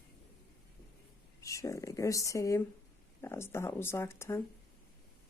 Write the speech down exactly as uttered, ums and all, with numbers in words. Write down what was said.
Şöyle göstereyim. Biraz daha uzaktan.